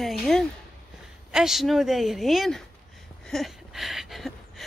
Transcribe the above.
كاين؟ اشنو دايرين؟